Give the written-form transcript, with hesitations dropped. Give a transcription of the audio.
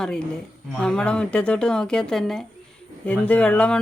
മാറിയില്ലേ? നമ്മുടെ മുറ്റത്തോട്ട് നോക്കിയാൽ തന്നെ എന്ത് വെള്ളമാണ്.